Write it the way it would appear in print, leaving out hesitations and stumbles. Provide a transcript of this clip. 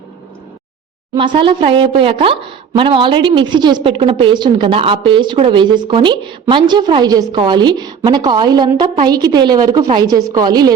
Masala fry అయిపోయాక మనం already mixie చేసి పెట్టుకున్న పేస్ట్ ఉంది కదా, ఆ పేస్ట్ కూడా వేసేసుకొని మంచిగా ఫ్రై చేసుకోవాలి. మనకు ఆయిల్ అంతా పైకి తేలే వరకు ఫ్రై చేసుకోవాలి.